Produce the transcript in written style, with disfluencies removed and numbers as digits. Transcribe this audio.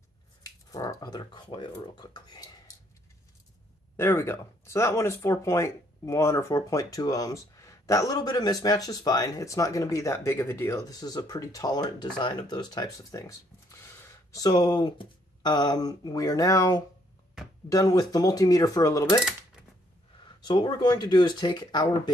for our other coil real quickly. There we go. So that one is 4.1 or 4.2 ohms. That little bit of mismatch is fine. It's not going to be that big of a deal. This is a pretty tolerant design of those types of things. So we are now done with the multimeter for a little bit. So what we're going to do is take our